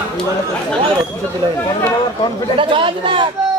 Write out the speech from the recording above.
এটা 6 আছে।